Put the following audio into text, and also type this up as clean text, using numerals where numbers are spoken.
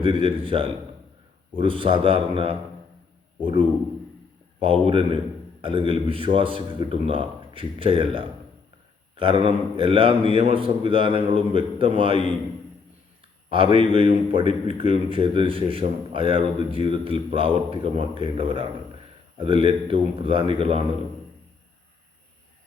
വ്യതിചലിച്ചാൽ ഒരു സാധാരണ ഒരു പൗരന് അല്ലെങ്കിൽ വിശ്വാസിക്ക് കിട്ടുന്ന ശിക്ഷയല്ല. കാരണം എല്ലാ നിയമ സംവിധാനങ്ങളും വ്യക്തമായി അറിയുകയും പഠിപ്പിക്കുകയും ചെയ്തതിന് ശേഷം അയാളത് ജീവിതത്തിൽ പ്രാവർത്തികമാക്കേണ്ടവരാണ്. അതിൽ ഏറ്റവും പ്രധാനികളാണ്.